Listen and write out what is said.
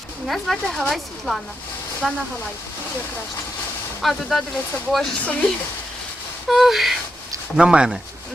Мене звати Галай Світлана. Світлана Галай. Чи краще? А, туди дивиться, боже мій. На мене.